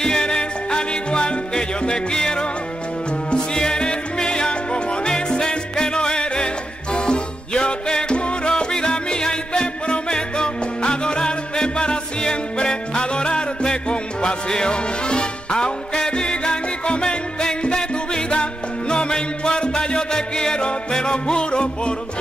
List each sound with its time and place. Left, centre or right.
0.0 s music: left